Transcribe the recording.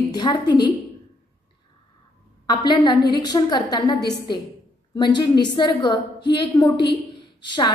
विद्यार्थिनी आपल्याला निरीक्षण करताना दिसते. म्हणजे निसर्ग ही एक मोठी शाळा.